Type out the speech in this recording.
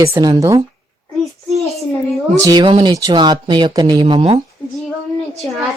యేసునందు క్రీస్తు యేసునందు జీవమునిచ్చు ఆత్మ యొక్క నియమము జీవమునిచ్చు.